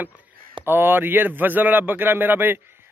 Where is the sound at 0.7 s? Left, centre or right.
Right.